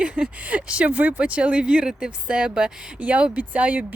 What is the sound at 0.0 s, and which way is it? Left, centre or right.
Speech, right.